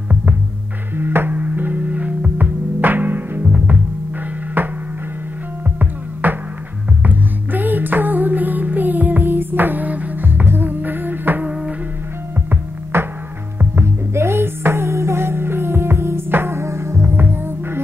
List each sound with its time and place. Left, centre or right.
0.9 s music: right
6.2 s music: right
12.9 s music: right